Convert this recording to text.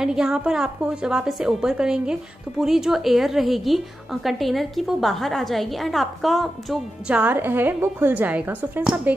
And यहाँ पर आपको जब आप इसे ओपन करेंगे तो पूरी जो एयर रहेगी कंटेनर की वो बाहर आ जाएगी एंड आपका जो जार है वो खुल जाएगा। सो फ्रेंड्स, आप देख